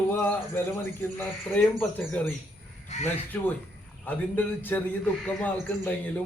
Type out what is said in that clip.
രൂപ വില മതിക്കുന്ന അത്രയും പച്ചക്കറി നശിച്ചുപോയി. അതിന്റെ ഒരു ചെറിയ ദുഃഖം ആൾക്കുണ്ടെങ്കിലും.